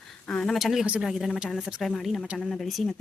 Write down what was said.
ನಮ್ಮ ಚಾನಲ್ಗೆ ಹೊಸಬರಾಗಿದ್ದರೆ ನಮ್ಮ ಚಾನಲ್ನ ಸಬ್ಸ್ಕ್ರೈಬ್ ಮಾಡಿ, ನಮ್ಮ ಚಾನಲ್ನ ಬೆಳೆಸಿ ಮತ್ತು.